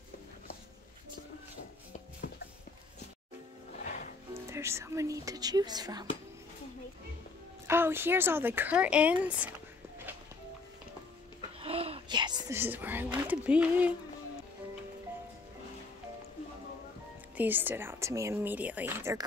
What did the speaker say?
There's so many to choose from. Oh, here's all the curtains. Oh, yes, this is where I want to be. These stood out to me immediately. They're